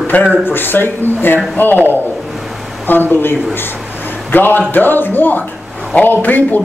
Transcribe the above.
Prepared for Satan and all unbelievers. God does want all people.